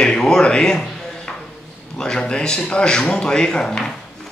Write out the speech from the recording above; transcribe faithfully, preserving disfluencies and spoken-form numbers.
Interior aí, o Lajeadense tá junto aí, cara, né?